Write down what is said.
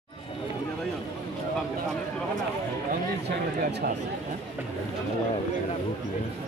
अच्छा।